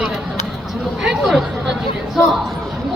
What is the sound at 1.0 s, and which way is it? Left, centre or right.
Speech, centre.